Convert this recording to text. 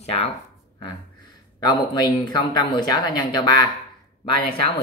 6. Rồi 1016 ta nhân cho 3, 3 nhân 6.